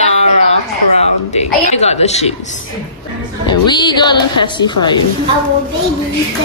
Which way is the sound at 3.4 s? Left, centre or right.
Centre.